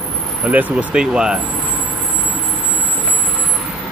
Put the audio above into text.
Unless it was statewide.